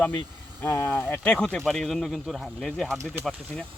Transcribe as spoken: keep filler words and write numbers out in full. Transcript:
আমি অ্যাট্যাক হতে পারি, এই জন্য কিন্তু লেজে হাত দিতে পারতেছি না।